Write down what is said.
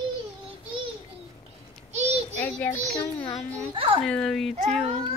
I love you, Mama. I love you too.